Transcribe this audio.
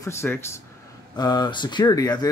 For 6. Security at the